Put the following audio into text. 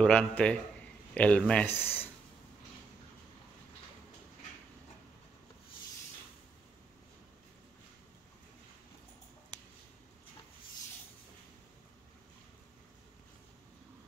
Durante el mes.